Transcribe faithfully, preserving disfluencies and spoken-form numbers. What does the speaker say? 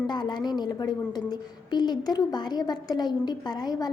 అలానే నిలబడి ఉంటుంది. వీళ్ళిద్దరూ భార్యాభర్తలై ఉండి పరాయి వాళ్ళ.